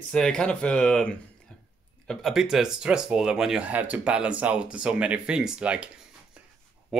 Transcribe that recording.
It's kind of a bit stressful when you have to balance out so many things like.